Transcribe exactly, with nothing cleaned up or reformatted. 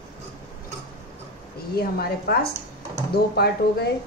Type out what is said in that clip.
ये हमारे पास दो पार्ट हो गए।